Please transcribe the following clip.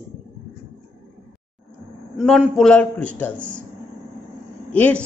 Non-polar crystals. Its